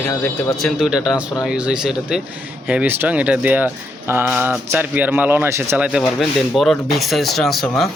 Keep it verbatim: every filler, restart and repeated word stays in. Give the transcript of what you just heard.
এখানে দেখতে পাচ্ছেন দুইটা ট্রান্সফরমার ইউজ হয়েছে এটাতে, হেভি স্ট্রং। এটা দেয়া চার পিয়ার মাল অনায়াসে চালাইতে পারবেন। দেন বড় big size transformer.